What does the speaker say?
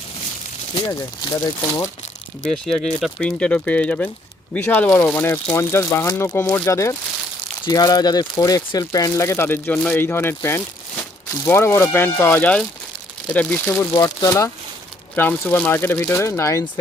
ঠিক আছে? যাদের কোমর বেশি আগে এটা প্রিন্টেডও পেয়ে যাবেন। বিশাল বড়, মানে 50-52 কোমর যাদের চেহারা, যাদের 4XL pant লাগে তাদের জন্য এই ধরনের প্যান্ট, বড় বড় প্যান্ট পাওয়া যায়। এটা বিষ্ণুপুর বটতলা ট্রাম সুপার মার্কেটের ভিতরে 9।